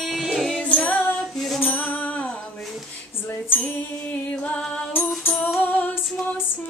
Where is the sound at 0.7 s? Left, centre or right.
Left.